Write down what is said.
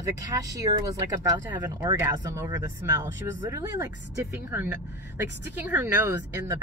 The cashier was like about to have an orgasm over the smell. She was literally like sticking her nose in the